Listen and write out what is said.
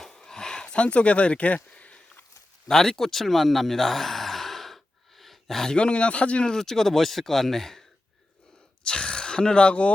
산속에서 이렇게 나리꽃을 만납니다. 야, 이거는 그냥 사진으로 찍어도 멋있을 것 같네. 자, 하늘하고.